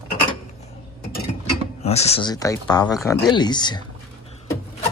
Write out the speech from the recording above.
Nossa, essas Itaipava aqui é uma delícia.